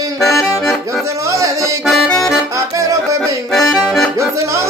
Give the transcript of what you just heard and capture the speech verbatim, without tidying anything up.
Yo se lo dedico a Pedro Pepín. Yo se lo